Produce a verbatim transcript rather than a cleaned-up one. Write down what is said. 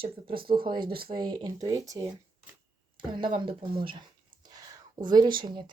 Щоб ви прислухались до своєї інтуїції, вона вам допоможе у вирішенні.